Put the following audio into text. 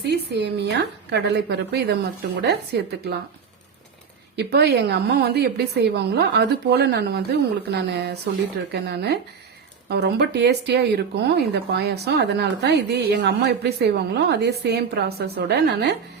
சேமியா, கடலை பருப்பு இதை மட்டும் கூட சேர்த்துக்கலாம். இப்போ எங்கள் அம்மா வந்து எப்படி செய்வாங்களோ அது போல் நான் வந்து உங்களுக்கு நான் சொல்லிட்டு இருக்கேன். நான் ரொம்ப டேஸ்டியாக இருக்கும் இந்த பாயாசம். அதனால தான் இது எங்கள் அம்மா எப்படி செய்வாங்களோ அதே சேம் ப்ராசஸோட நான்.